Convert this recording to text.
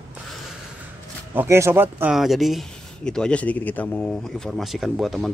Oke sobat, jadi itu aja sedikit kita mau informasikan buat teman.